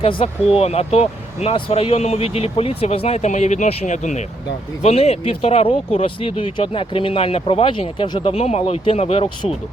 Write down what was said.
Закон, а то в нас в районному відділі поліції, ви знаєте моє відношення до них. Да, дивіться, Вони півтора року розслідують одне кримінальне провадження, яке вже давно мало йти на вирок суду.